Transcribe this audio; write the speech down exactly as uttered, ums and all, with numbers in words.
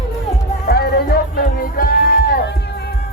ไปในยกหนึ่งอีกแล้ว